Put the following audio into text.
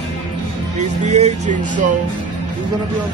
He's de-aging, so he's gonna be on.